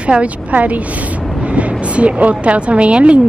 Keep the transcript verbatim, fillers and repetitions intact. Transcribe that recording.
Eiffel de Paris. Esse hotel também é lindo.